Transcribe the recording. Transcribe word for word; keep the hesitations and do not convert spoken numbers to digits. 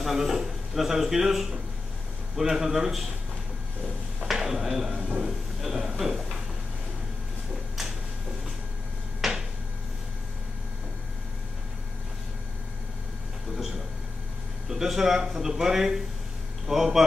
Άλλος, ένας άλλος κύριος μπορεί να έρθει να τραβήξει. Έλα, έλα, έλα. Το τέσσερα. Το τέσσερα θα το πάρει ο ΑΟΠΑ.